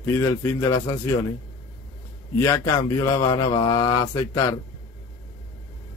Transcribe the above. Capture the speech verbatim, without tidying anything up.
Pide el fin de las sanciones y a cambio La Habana va a aceptar.